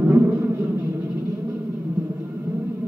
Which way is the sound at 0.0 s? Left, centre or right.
Right.